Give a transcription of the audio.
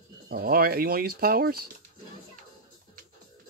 Oh, alright. You want to use powers?